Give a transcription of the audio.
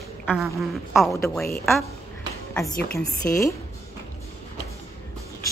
All the way up, as you can see.